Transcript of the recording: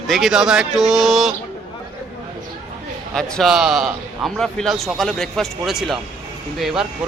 দেখি দাদা একটু। আচ্ছা, আমরা ফিলহাল সকালে ব্রেকফাস্ট করেছিলাম, কিন্তু এবার।